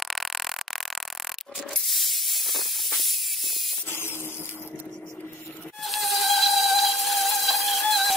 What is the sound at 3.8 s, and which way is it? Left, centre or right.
Vehicle, left.